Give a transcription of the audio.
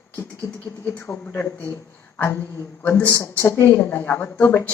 ಕಿತ್ತು ಕಿತ್ತು ಕಿತ್ತು ಕಿತ್ತು ಹೋಗ್ಬಿಟ್ಟಿರುತ್ತೆ. ಅಲ್ಲಿ ಒಂದು ಸ್ವಚ್ಛತೆ ಇರಲ್ಲ. ಯಾವತ್ತೋ ಬೆಡ್.